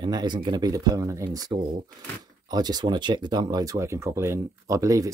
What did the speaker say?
And that isn't going to be the permanent install. I just want to check the dump load's working properly, and I believe it's